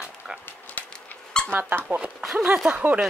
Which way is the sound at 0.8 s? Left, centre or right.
Left.